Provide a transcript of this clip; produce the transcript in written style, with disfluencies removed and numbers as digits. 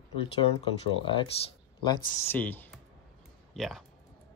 Return, Control X. Let's see. Yeah.